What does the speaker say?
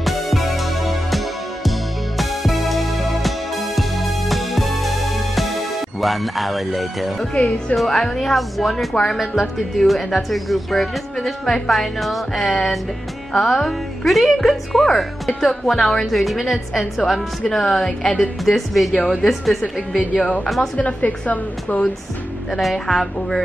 1 hour later. Okay, so I only have one requirement left to do, and that's our group work. I just finished my final and pretty good score. It took 1 hour and 30 minutes, and so I'm just gonna like edit this video, this specific video. I'm also gonna fix some clothes that I have over.